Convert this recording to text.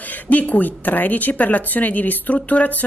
di cui 13 per l'azione di ristrutturazione.